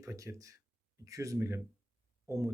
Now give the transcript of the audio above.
Paket 200 milim Omo.